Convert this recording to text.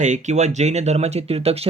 आहे किंवा जैन धर्माचे तीर्थक्षेत्र.